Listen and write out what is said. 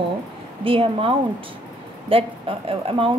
The amount